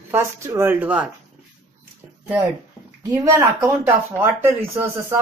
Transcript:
First World War. Third, give an account of water resources.